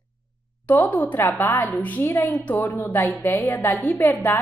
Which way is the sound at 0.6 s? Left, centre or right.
Left.